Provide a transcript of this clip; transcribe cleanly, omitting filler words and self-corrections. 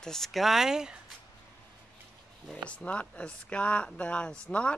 The sky, there's not a sky, there's not.